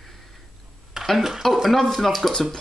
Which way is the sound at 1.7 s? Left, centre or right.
Centre.